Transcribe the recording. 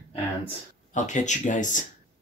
And I'll catch you guys.